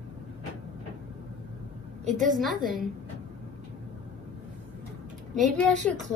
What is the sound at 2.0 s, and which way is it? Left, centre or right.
Speech, right.